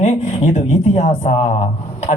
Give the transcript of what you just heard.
ಇದು ಇತಿಹಾಸ.